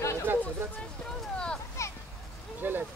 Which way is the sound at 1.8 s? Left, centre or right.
Left.